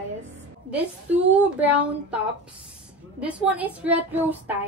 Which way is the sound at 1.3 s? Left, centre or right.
Centre.